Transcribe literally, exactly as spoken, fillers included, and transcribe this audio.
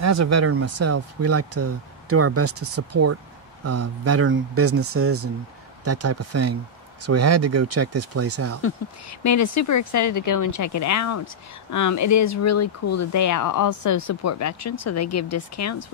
As a veteran myself, we like to do our best to support uh, veteran businesses and that type of thing. So we had to go check this place out. Made us super excited to go and check it out. Um, it is really cool that they also support veterans, so they give discounts.